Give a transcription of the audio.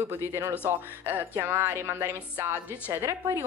Voi potete, non lo so, chiamare, mandare messaggi, eccetera, e poi.